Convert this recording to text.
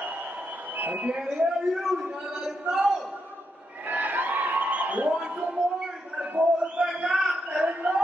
I can't hear you. You gotta let him know. You want some more? You gotta call him back out. Let him know.